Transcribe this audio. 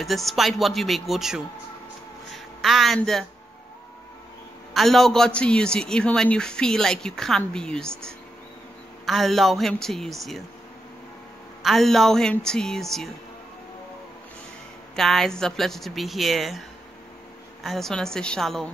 Despite what you may go through. And allow God to use you even when you feel like you can't be used. Allow Him to use you. Allow Him to use you. Guys, it's a pleasure to be here. I just want to say shalom.